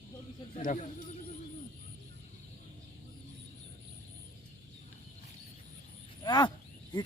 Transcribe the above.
দেখো।